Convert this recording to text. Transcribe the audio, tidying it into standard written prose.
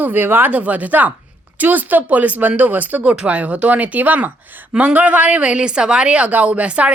વિવાદ વધતા ચુસ્ત પોલીસ બંદોબસ્ત ગોઠવાયો હતો અને તેવામાં મંગળવારે વહેલી સવારે અગાઉ બેસાડેલા.